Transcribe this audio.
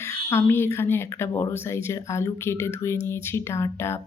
আমি এখানে একটা বড় সাইজের আলু কেটে ধুয়ে নিয়েছি, ডাঁটা।